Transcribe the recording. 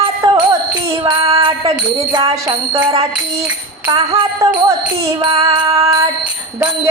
होती वाट, गिरिजा शंकराची पाहत होती वाट. गंगे.